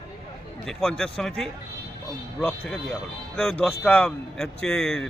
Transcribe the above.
পঞ্চায়েত সমিতি ব্লক থেকে দেওয়া হলো। তো 10টা হচ্ছে।